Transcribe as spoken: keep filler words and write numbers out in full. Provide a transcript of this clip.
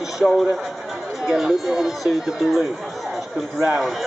Shoulder, again, loop it into the balloon, which comes round.